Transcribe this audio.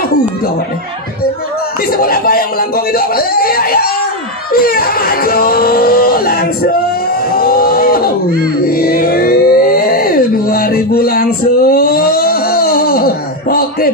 Tahu itu apa? Disebut apa yang melengkung itu apa? Iya, iya. Iya, maju langsung. Ih, 2000 langsung. Oke.